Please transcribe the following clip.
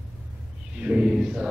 Shri.